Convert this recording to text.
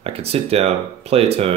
I can sit down, play a turn,